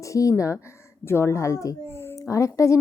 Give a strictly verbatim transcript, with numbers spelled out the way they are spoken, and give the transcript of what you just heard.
না জল ঢালতে। আর একটা জিনিস।